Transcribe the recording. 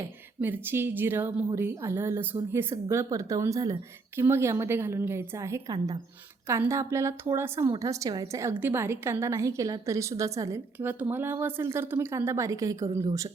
मिरची, जिरं, मोहरी, आलं, लसूण हे सगळं परतवून झालं की मग यामध्ये घालून घ्यायचा आहे कांदा. कांदा आपल्याला थोडासा मोठाच ठेवायचा आहे, अगदी बारीक कांदा नाही केला तरीसुद्धा चालेल किंवा तुम्हाला हवं असेल तर तुम्ही कांदा बारीकही करून घेऊ शकता.